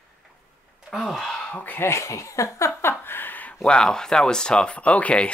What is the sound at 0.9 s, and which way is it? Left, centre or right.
Speech, centre.